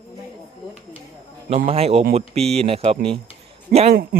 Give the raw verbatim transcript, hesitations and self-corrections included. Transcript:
หน่อไม้ออกหมดปีนะครับนี่ ยัง